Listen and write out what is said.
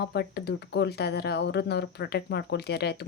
ಪಟ್ಟು ದುಡ್ಕೊಳ್ತಾ ಇದ್ದಾರೆ, ಅವ್ರನ್ನ ಅವ್ರು ಪ್ರೊಟೆಕ್ಟ್ ಮಾಡ್ಕೊಳ್ತಿದ್ದಾರೆ.